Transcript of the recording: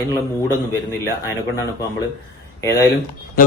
അതിനുള്ള മൂഡൊന്നും വരുന്നില്ല. അതിനെക്കൊണ്ടാണ് ഇപ്പോൾ നമ്മൾ ഏതായാലും.